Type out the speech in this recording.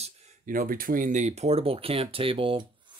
You know, between the portable camp table,